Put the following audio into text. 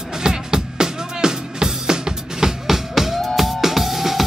Okay.